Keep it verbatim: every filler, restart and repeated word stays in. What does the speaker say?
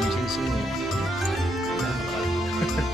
Habisin semua. Udah, nggak apa-apa lah.